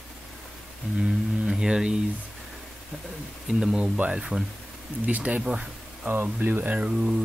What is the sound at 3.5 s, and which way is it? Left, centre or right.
Speech, centre.